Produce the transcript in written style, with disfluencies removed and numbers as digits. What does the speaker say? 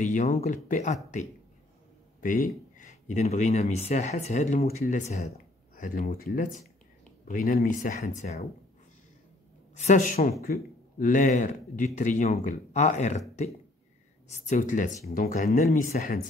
Triangle PAT P. إذا بغينا مساحة هذا المثلث هذا المثلث بغينا المساحة نتاعو، sachant que l'aire du triangle ART 36. Donc عندنا المساحة.